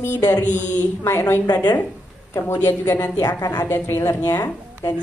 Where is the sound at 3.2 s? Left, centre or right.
Left.